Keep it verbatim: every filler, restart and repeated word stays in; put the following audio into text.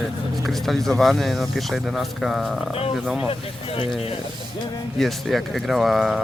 Skrystalizowany, no pierwsza jedenastka wiadomo jest jak grała.